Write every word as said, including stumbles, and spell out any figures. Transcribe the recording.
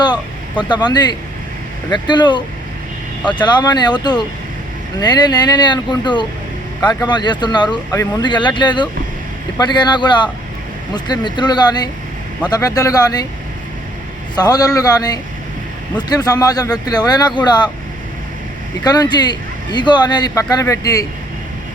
కొంతమంది వ్యక్తులు చలామణి అవుతూ నేనే నేనేనే అనుకుంటూ కార్యక్రమాలు చేస్తున్నారు. అవి ముందుకు వెళ్ళట్లేదు. ఇప్పటికైనా కూడా ముస్లిం మిత్రులు కానీ, మత పెద్దలు కానీ, సహోదరులు కానీ, ముస్లిం సమాజం వ్యక్తులు ఎవరైనా కూడా ఇక నుంచి ఈగో అనేది పక్కన పెట్టి.